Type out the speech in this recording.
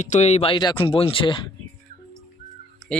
তো এই বাড়িটা এখন বনছে। এই।